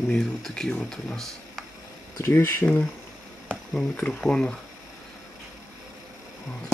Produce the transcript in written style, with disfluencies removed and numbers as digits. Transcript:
Имеет вот такие вот у нас трещины на микрофонах. Вот.